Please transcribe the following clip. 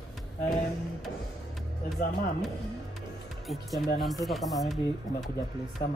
As a mom, ukitembea na mtoto, kama maybe umekuja place kama